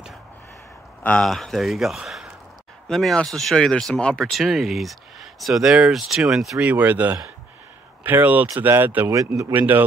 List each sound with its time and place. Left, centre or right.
1.2 s speech: centre
4.2 s speech: centre
6.6 s speech: right
9.1 s speech: right
9.5 s speech: right